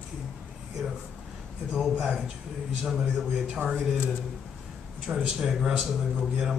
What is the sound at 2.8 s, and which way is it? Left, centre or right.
Speech, centre.